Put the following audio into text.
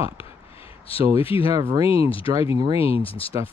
So if you have rains, driving rains and stuff,